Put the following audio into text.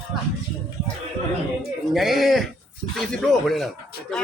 ใหญ่ 40 โลพุ่นเลยนะ